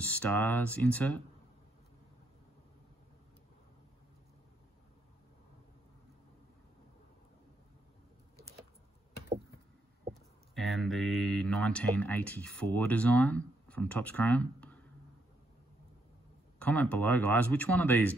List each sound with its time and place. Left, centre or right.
0.0 s speech: centre
10.5 s speech: centre
16.5 s speech: centre